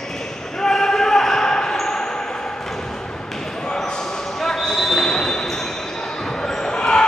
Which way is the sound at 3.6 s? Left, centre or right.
Centre.